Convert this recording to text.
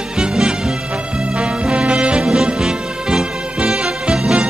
(no speech)